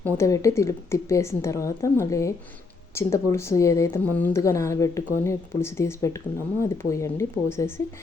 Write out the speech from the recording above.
మూత పెట్టి తిప్పేసిన తర్వాత మళ్ళీ చింతపులుసు ఏదైతే ముందుగా నానబెట్టుకొని పులుసు తీసి పెట్టుకున్నామో అది పోయండి. పోసేసి.